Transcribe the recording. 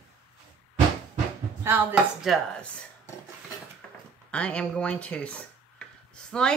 How this does. I am going to slice.